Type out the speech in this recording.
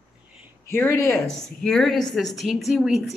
Here it is. Here is this teensy weensy.